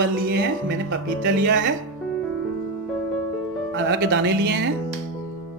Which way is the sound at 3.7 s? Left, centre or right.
Right.